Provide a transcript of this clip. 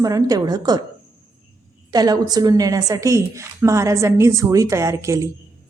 तेवढं कर. त्याला उचलून नेण्यासाठी महाराजांनी झोळी तयार केली.